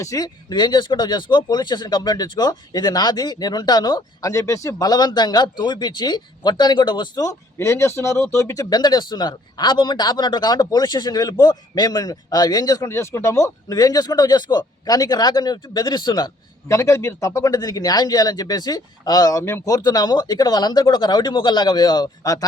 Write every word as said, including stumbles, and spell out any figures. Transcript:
నువ్వేం చేసుకుంటావు చేసుకో, police station complaint ఇచ్చుకో, ఇది నాది, నేను ఉంటాను అని చెప్పేసి బలవంతంగా తోపిచ్చి కొట్టడానికి కూడా వస్తూ వీళ్ళు ఏం చేస్తున్నారు, తోపిచ్చి బెందడేస్తున్నారు. ఆపమంటే ఆపనట్టు కాబట్టి పోలీస్ స్టేషన్కి వెళ్ళిపో, మేము ఆ, ఏం చేసుకుంటావు చేసుకుంటాము, నువ్వేం చేసుకుంటావు చేసుకో, కానీ ఇక్కడ రాకని చెప్పి బెదిరిస్తున్నారు. కనుక మీరు తప్పకుండా దీనికి న్యాయం చేయాలని చెప్పేసి ఆ, మేము కోరుతున్నాము. ఇక్కడ వాళ్ళందరూ కూడా ఒక రౌడీ మూకల్లాగా ఆ,.